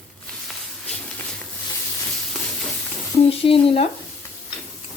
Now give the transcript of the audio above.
মিশিয়ে নিলাম।